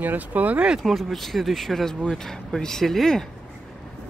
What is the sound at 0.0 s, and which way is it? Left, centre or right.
Speech, right.